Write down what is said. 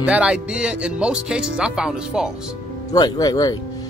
That idea, in most cases, I found is false. Right.